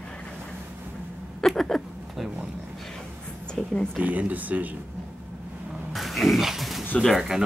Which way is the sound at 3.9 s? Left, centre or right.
Right.